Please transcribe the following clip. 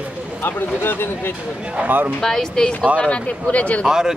22-23 दुकान थे, पूरे जल गए।